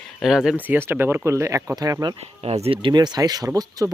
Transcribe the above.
রেনাজাইম সিএসটা ব্যবহার করলে এক কথায় আপনার যে ডিমের সাইজ সর্বোচ্চ।